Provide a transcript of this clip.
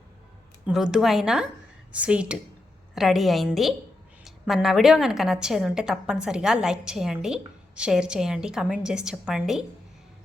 మృదువైన sweet ready అయింది. మరి నా వీడియో కనుక నచ్చేది ఉంటే తప్పనిసరిగా లైక్ చేయండి, షేర్ చేయండి, కమెంట్ చేసి చెప్పండి.